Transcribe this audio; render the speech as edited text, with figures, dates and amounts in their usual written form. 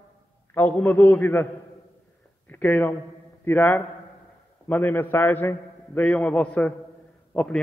Alguma dúvida que queiram tirar, mandem mensagem, deem a vossa opinião.